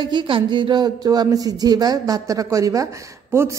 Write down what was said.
କି କାଞ୍ଜିର ଯେଉଁ ଆମେ ସିଝେଇବା, ଭାତଟା କରିବା ବହୁତ।